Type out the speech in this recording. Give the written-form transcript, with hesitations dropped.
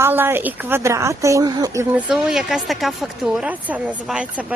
І квадрати, і внизу якась така фактура, це називається.